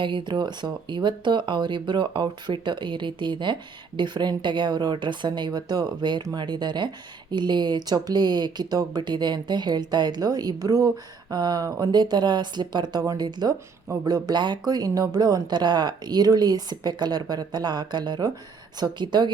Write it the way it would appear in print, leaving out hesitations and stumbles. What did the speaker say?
ಆಗಿದ್ರು. ಸೊ ಇವತ್ತು ಅವರಿಬ್ಬರು ಔಟ್ಫಿಟ್ ಈ ರೀತಿ ಇದೆ. ಡಿಫ್ರೆಂಟಾಗಿ ಅವರು ಡ್ರೆಸ್ಸನ್ನು ಇವತ್ತು ವೇರ್ ಮಾಡಿದ್ದಾರೆ. ಇಲ್ಲಿ ಚೊಪ್ಲಿ ಕಿತ್ತೋಗ್ಬಿಟ್ಟಿದೆ ಅಂತ ಹೇಳ್ತಾ ಇದ್ಲು. ಇಬ್ಬರು ಒಂದೇ ಥರ ಸ್ಲಿಪ್ಪರ್ ತೊಗೊಂಡಿದ್ಲು. ಒಬ್ಬಳು ಬ್ಲ್ಯಾಕು, ಇನ್ನೊಬ್ಳು ಒಂಥರ ಈರುಳ್ಳಿ ಸಿಪ್ಪೆ ಕಲರ್ ಬರುತ್ತಲ್ಲ, ಆ ಕಲರು. ಸೊ ಕಿತ್ತೋಗಿ.